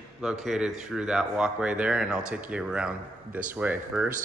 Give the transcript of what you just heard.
Located through that walkway there, and I'll take you around this way first.